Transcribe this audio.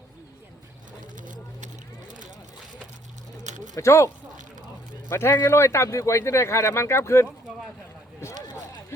ประโชค มาแทงให้ลอยต่ำดีกว่าจะได้ค่าน้ำมันกลับคืน